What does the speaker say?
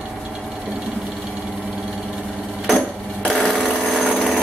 (no speech)